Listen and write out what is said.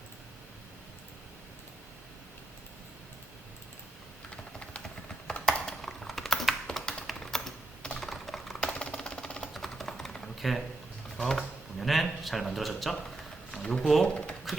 이렇게 해서 보면은 잘 만들어졌죠? 요거 크게.